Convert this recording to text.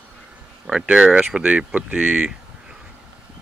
Right there, that's where they put the